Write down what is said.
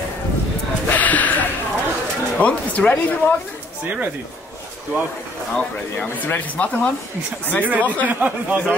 Und, bist du ready für morgen? Sehr ready. Du auch? Auch ready, ja. Bist du ready fürs Matterhorn? Nächste Woche?